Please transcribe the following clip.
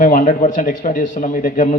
మేము 100% ఎక్స్పెక్ట్ చేస్తున్నాం మీ దగ్గర నుంచి.